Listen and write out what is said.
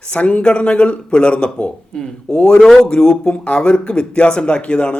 സംഘടനകൾ പിളർന്നപ്പോൾ ഓരോ ഗ്രൂപ്പും അവർക്ക് വ്യത്യാസം ഉണ്ടാക്കിയതാണ്.